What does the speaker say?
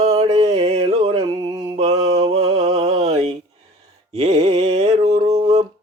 ஆடேலொரெம்பாவாய். ஏருருவப்.